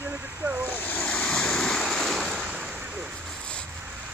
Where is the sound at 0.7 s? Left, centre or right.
Left.